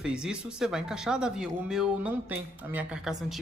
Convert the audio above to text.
Fez isso, você vai encaixar, Davi. O meu não tem, a minha carcaça antiga.